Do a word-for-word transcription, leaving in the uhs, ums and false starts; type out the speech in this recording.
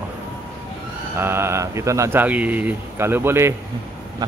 Ha, kita nak cari kalau boleh.